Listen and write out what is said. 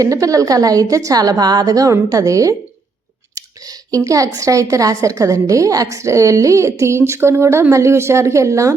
చిన్నపిల్లలకి అలా అయితే చాలా బాధగా ఉంటుంది. ఇంకా ఎక్స్రే అయితే రాశారు కదండి. ఎక్స్రే వెళ్ళి తీయించుకొని కూడా మళ్ళీ హుషారుగా వెళ్ళాం.